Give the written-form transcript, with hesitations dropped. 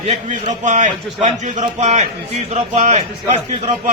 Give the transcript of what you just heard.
21 रुपये, 25 रुपये, 30 रुपये, 35 रुपये.